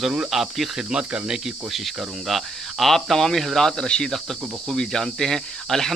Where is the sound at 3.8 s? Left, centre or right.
Left.